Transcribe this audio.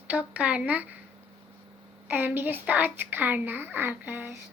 Tok karna, birisi de aç karna arkadaşlar.